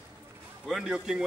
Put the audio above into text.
Wewe ndio king.